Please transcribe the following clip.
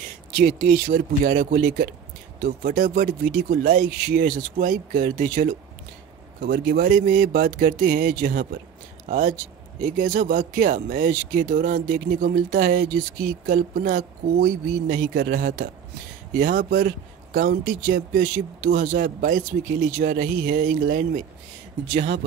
चेतेश्वर पुजारा को लेकर। तो फटाफट वीडियो को like, share, subscribe करते चलो। खबर के बारे में बात करते हैं, जहां पर आज एक ऐसा वाकया मैच के दौरान देखने को मिलता है जिसकी कल्पना कोई भी नहीं कर रहा था। यहाँ पर काउंटी चैंपियनशिप 2022 में खेली जा रही है इंग्लैंड में, जहाँ पर।